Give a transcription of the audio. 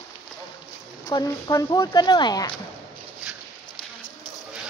คนพูดก็เหนื่อยอ่ะ